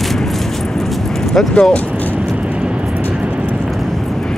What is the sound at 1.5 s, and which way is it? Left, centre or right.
Speech, left.